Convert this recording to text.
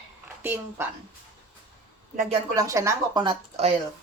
Tin pan. Lagyan ko lang siya ng coconut oil.